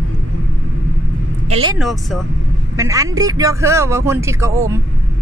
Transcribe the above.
Ellen också. Men aldrig jag hör vad hon tycker om.